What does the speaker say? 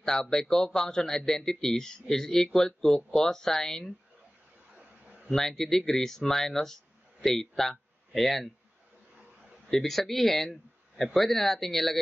By cofunction identities is equal to cosine 90 degrees minus theta. Ayan. Ibig sabihin, pwede na natin ilagay